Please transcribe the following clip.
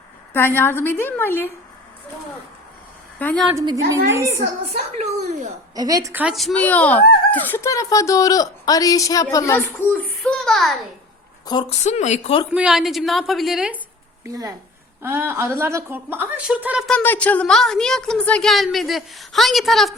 Ben yardım edeyim mi Ali? Ben yardım edeyim en Ben iyisi. sallasam bile olmuyor. Evet, kaçmıyor. Şu tarafa doğru arıyı şey yapalım. Ya biraz kursun bari. Korksun mu? E, korkmuyor anneciğim, ne yapabiliriz? Bilmem. Aa, arılar da korkma. Aa, şu taraftan da açalım. Ah, niye aklımıza gelmedi? Hangi taraftan?